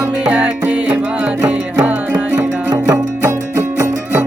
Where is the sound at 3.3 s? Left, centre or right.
Right.